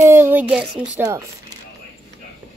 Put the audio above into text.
Really get some stuff.